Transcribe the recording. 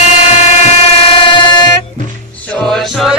Sorsod.